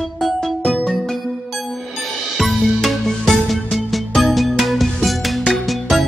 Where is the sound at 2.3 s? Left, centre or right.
Centre.